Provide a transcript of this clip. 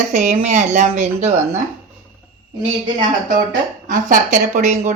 സേമിയ എല്ലാം വെന്ത് വന്ന് ഇനി ഇതിനകത്തോട്ട് ആ ശർക്കരപ്പൊടിയും കൂടി.